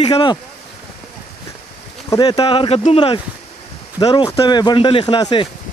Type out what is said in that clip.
که نه؟ خدای تا غر که دومره دروغ ته وې بنډلې خلاصې.